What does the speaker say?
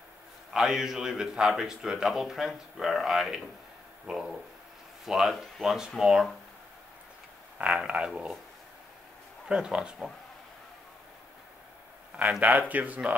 I usually with fabrics do a double print where I will flood once more and I will print once more. And that gives